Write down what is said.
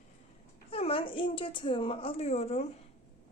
Hemen ince tığımı alıyorum.